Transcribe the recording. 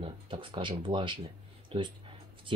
так скажем, влажные. То есть в те